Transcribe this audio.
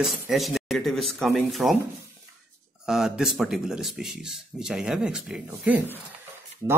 H negative is coming from this particular species, which I have explained. Okay. Now